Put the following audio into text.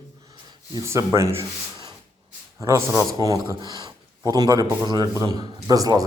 І все бенч. Раз, раз, комнатка. Потім далі покажу, як будемо без лазера.